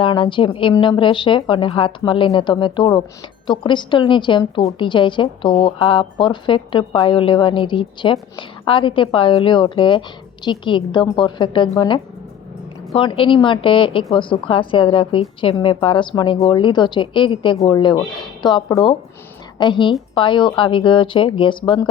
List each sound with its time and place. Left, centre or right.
0.0 s a woman's voice: left